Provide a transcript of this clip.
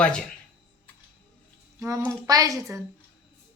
पाहिजे. हा, मग पाहिजेच.